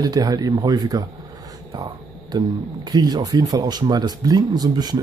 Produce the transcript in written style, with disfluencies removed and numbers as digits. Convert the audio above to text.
Der halt eben häufiger. Ja, dann kriege ich auf jeden Fall auch schon mal das Blinken so ein bisschen.